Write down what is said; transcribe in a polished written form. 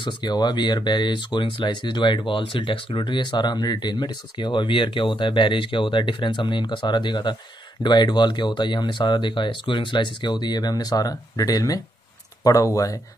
Discuss किया हुआ, weir, barrage, scouring sluices, divide wall, silt excluder, ये सारा हमने डिटेल में डिस्कस किया हुआ। वियर क्या होता है, बैरेज क्या होता है, डिफरेंस हमने इनका सारा देखा था। डिवाइड वॉल क्या होता है ये हमने सारा देखा है। स्कोरिंग स्लाइसिस क्या होती है ये भी हमने सारा डिटेल में पढ़ा हुआ है।